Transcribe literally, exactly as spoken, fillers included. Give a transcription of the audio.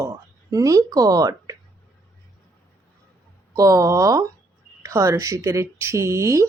নিকট। ক, ঠ রসিকের ঠি।